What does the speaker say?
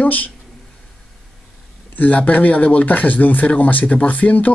La pérdida de voltaje es de un 0,7%